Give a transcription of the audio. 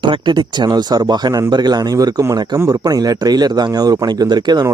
Tractor Tech channel சார்பாக நண்பர்கள் அனைவருக்கும் வணக்கம். விற்பனையில் ட்ரெய்லர் தாங்க விற்பனைக்கு வந்திருக்கு. அதனோட